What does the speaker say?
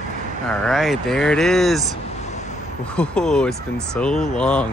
All right, there it is. Whoa, it's been so long.